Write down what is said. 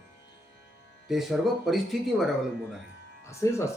ते सर्व परिस्थितीवर अवलंबून आहे. असेच.